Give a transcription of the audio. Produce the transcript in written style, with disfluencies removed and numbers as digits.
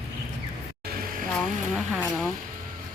ร้องน้องนภาร้อง